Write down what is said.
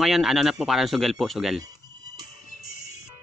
Ngayon, ano na po, parang sugal po, sugal.